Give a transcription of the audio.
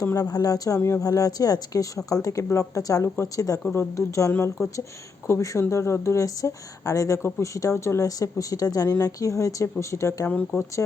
তোমরা ভালো আছো, আমিও ভালো আছি। আজকে সকাল থেকে ব্লগটা চালু করছি। দেখো রোদ্দুর ঝলমল করছে, খুবই সুন্দর রোদ্দুর এসছে। আর এই দেখো পুষিটাও চলে এসছে। পুষিটা জানি না কি হয়েছে, পুষিটা কেমন করছে।